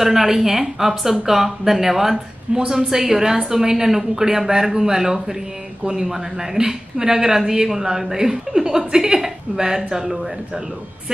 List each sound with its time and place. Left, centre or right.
0.0 s a woman's voice: centre
2.5 s a woman's voice: right
2.9 s a woman's voice: centre